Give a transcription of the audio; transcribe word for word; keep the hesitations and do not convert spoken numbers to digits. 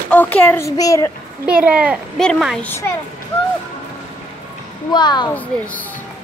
Ou queres ver, ver, ver mais? Espera. Uau! How's this?